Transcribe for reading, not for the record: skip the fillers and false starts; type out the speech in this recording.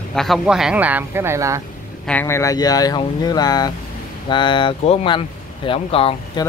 Là không có hãng làm, cái này là hàng này là về hầu như là của ông anh thì ổng còn, cho.